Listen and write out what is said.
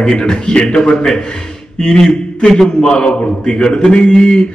ഇറങ്ങിയിട്ടുണ്ട്. എന്റെ പൊന്നെ, ഇനി ഇതിലും വക വൃത്തികേട്. ഇതിന് ഈ